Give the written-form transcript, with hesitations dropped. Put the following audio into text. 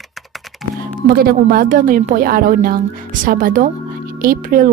Magandang umaga, ngayon po ay araw ng Sabado, April